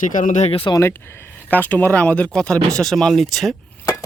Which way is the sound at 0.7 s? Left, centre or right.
Left.